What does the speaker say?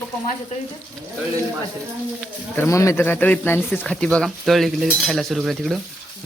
पप्पा मासे तळीते. तळलेले मासे. तर मम्मी तर काय तळीत नाही, नुसतीच खाती बघा. तळले की लगेच खायला सुरू करा तिकडं.